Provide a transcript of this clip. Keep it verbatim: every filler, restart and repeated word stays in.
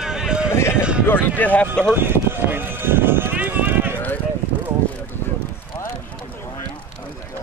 You already did half the hurt. I mean.